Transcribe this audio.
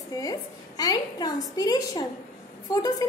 And transpiration. Photosynthesis.